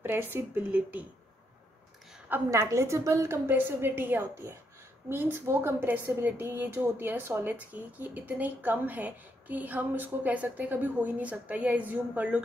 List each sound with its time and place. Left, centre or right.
0.0 s a woman's voice: right
2.5 s a woman's voice: right
3.4 s a woman's voice: right